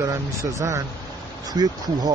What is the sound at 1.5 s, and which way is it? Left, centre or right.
Speech, right.